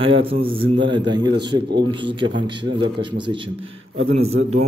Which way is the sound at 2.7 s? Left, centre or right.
Centre.